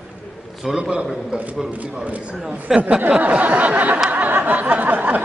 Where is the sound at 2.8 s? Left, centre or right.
Right.